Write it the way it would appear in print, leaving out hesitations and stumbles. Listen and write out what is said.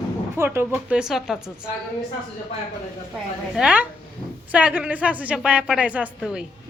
Photo बघतोय स्वतःच. सागरने सासूच्या पाया पडायचं असतं. हा, सागरने सासूच्या पाया पडायचं असतं वय.